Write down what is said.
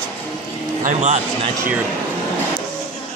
Time lapse, not here.